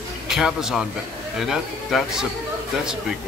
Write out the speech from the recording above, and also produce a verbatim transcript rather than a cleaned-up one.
Cabazon, and that that's a that's a big